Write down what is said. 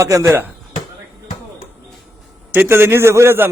কেন্দ্রা সেটা নিজে পড়ে যান।